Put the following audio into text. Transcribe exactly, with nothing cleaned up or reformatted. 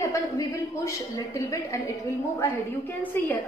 Happen, we will push little bit and it will move ahead. You can see here.